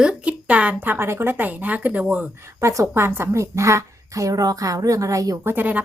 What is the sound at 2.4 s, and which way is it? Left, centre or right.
A woman's voice, right.